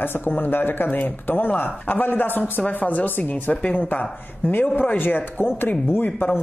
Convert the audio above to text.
Essa comunidade acadêmica. Então vamos lá. A validação que você vai fazer é o seguinte: você vai perguntar: meu projeto contribui para um